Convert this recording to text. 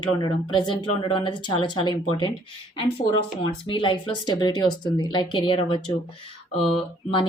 ఉండడం, ప్రెజెంట్లో ఉండడం అన్నది చాలా చాలా important. And four of wands, మీ లైఫ్లో స్టెబిలిటీ వస్తుంది. లైక్ కెరియర్ అవ్వచ్చు, మనీ.